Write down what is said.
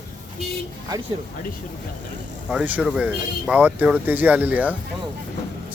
250 रुपये. 250 रुपये. 250 रुपये. भावात तेवढं तेजी आलेली आहे. हो.